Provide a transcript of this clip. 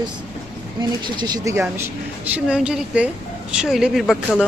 Menekşe çeşidi gelmiş. Şimdi öncelikle şöyle bir bakalım.